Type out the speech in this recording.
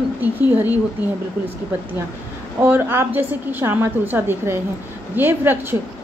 तीखी हरी होती हैं बिल्कुल इसकी पत्तियां। और आप जैसे कि श्यामा तुलसा देख रहे हैं, ये वृक्ष।